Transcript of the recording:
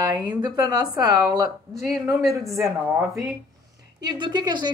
Indo para nossa aula de número 19. E do que a gente